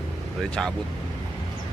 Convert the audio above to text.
Udah dicabut.